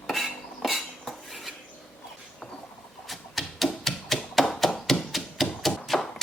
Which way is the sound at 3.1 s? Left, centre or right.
Centre.